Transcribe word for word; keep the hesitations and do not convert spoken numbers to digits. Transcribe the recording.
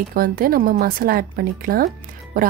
வந்து நம்ம மசாலா ஆட் பண்ணிக்கலாம். ஒரு